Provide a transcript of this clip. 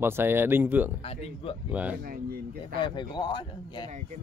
Bonsai Đinh Vượng. À, Đinh Vượng. Và cái này nhìn cái phải gõ nữa. Cái này cái.